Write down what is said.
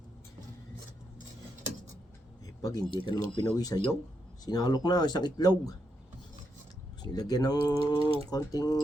Eh, pag hindi ka naman pinawi sa'yo, sinalok na isang itlog. Tapos nilagyan ng konting